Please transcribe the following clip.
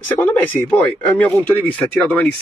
Secondo me sì, poi dal mio punto di vista è tirato malissimo.